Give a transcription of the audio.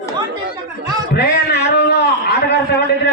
ಪ್ಲೇಯರ್ನ ಯಾರು ಆಟಗಾರ ತಗೊಂಡಿದ್ರೆ.